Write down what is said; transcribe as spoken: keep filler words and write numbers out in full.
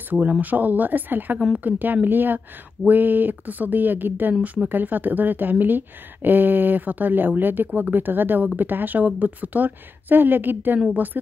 سهولة ما شاء الله. أسهل حاجة ممكن تعمليها واقتصادية جدا، مش مكلفة، تقدري تعملي آه فطار لاولادك، وجبة غدا، وجبة عشاء، وجبة فطار، سهلة جدا وبسيطة.